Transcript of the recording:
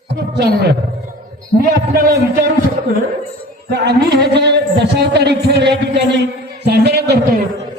खूप चांगलं. मी आपल्याला विचारू शकतो का, आम्ही हे जे दशावतारी खेळ या ठिकाणी साजरा करतो.